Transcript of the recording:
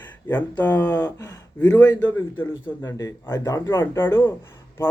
ఎంత విలువైందో మీకు తెలుస్తుందండి. దాంట్లో అంటాడు.